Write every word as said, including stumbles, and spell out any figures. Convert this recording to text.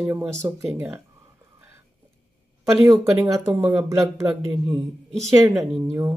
Inyong mga suki nga palihog kaning atong mga vlog-vlog dinhi, i-share na ninyo.